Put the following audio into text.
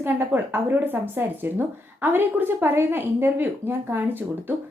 കണ്ടപ്പോൾ അവരോട് സംസാരിച്ചിരുന്നു. അവരെക്കുറിച്ച് പറയുന്ന ഇന്റർവ്യൂ ഞാൻ കാണിച്ചു കൊടുത്തു.